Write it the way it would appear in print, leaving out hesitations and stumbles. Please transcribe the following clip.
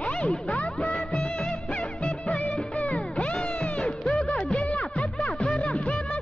ఏయ్, కోపమే పచ్చి పులుసు. ఏయ్, తూగో జిల్లా పెద్దాపురం.